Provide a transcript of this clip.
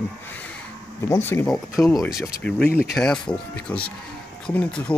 The one thing about the pool though is you have to be really careful, because coming into the